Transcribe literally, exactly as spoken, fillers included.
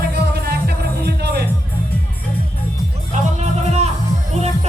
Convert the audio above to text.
কেউ যাবে না, একটা করে ফুল নিতে হবে, ডাবল নেওয়া যাবে না, ফুল একটা।